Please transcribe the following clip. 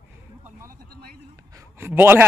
বল।